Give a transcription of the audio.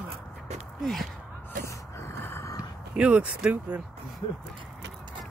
You look stupid.